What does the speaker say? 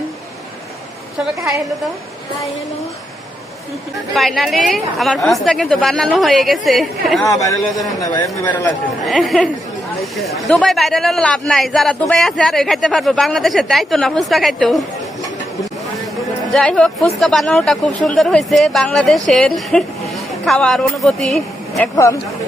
সবাইকে hi hello তো। Hi hello. Finally আমার ফুচকা কিন্তু বানানো হয়ে গেছে। না, ভাইরাল হয়ে না ভাই, এমনি ভাইরাল আছে। দুবাই ভাইরাল হলে লাভ নাই, যারা দুবাই আছে আর ওই খাইতে পারবো, বাংলাদেশের দায়িত্ব না ফুচকা খাইতো। যাই হোক, ফুচকা বানানোটা খুব সুন্দর হয়েছে, বাংলাদেশের খাওয়ার অনুভূতি এখন।